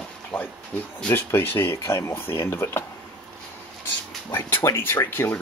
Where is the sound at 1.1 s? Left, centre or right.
Left.